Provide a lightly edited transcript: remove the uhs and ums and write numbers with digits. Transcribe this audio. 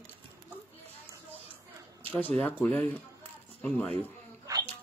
Quand c'est déjà collé au noyau.